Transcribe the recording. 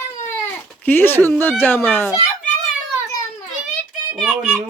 কি সুন্দর জামা। ও।